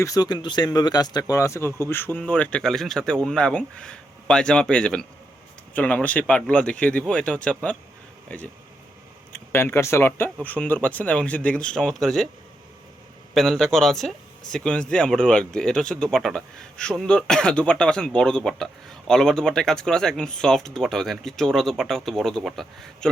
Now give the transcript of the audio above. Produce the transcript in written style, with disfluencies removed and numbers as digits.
স্লিভসও কিন্তু সেমভাবে কাজটা করা আছে। খুবই সুন্দর একটা কালেকশন, সাথে ওড়না এবং পায়জামা পেয়ে যাবেন। চলুন আমরা সেই পার্টগুলো দেখিয়ে দিব। এটা হচ্ছে আপনার এই যে প্যান্ট কাট সালোয়ারটা খুব সুন্দর পাচ্ছেন এবং নিচের দিকে কিন্তু চমৎকার যে প্যানেলটা করা আছে সিকোয়েন্স দিয়ে, এমব্রয়ডারি ওয়ার্ক দিয়ে। এটা হচ্ছে দোপাট্টাটা, সুন্দর দোপাট্টা পাচ্ছেন, বড় দোপাট্টা, অল ওভার দোপাট্টায় কাজ করা আছে, একদম সফট দোপাট্টা। দেখেন কি চৌড়া দোপাট্টা, কত বড় দোপাট্টা। চলুন।